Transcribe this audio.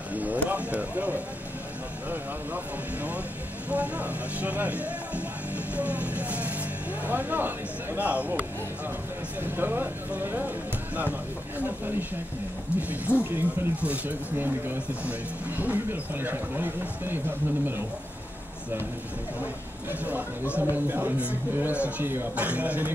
Do it. No, not. Why not? I should, eh? Why not? No, I will. Do it. Pull it out. No, not yet. In a funny shape now. Getting fitted for a suit this morning, the guy said to me, "Oh, you've got a funny shaped body, all skinny apart from in the middle." So, interesting comment. That's all right, though. There's someone on the phone who wants to cheer you up, I think.